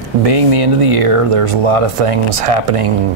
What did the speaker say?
Being the end of the year, there's a lot of things happening.